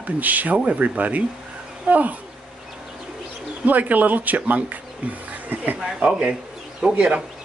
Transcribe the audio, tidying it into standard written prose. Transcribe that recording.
And show everybody. Oh, like a little chipmunk. Okay, go get him.